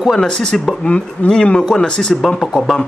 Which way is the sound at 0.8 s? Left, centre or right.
Left.